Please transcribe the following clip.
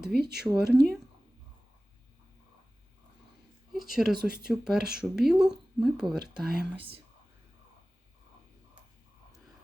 Дві чорні. І через ось цю першу білу ми повертаємось.